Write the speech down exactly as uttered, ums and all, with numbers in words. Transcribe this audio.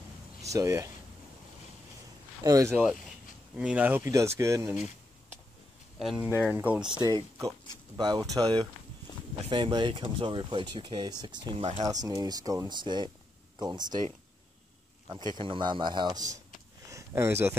So yeah. Anyways, like, I mean, I hope he does good, and and there in Golden State. Go, but I will tell you, if anybody comes over to play two K sixteen in my house and he's Golden State, Golden State, I'm kicking them out of my house. Anyways, I